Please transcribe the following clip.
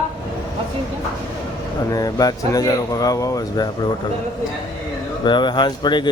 અને બહારથી નજારો કંઈક આવો આવે છે ભાઈ આપણી હોટલમાં. ભાઈ, હવે સાંજ પડી ગઈ.